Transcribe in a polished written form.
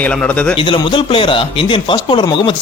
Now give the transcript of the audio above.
ஏலம் நடந்தது. இதுல முதல் பிளேயரா Indian fast bowler Mohammed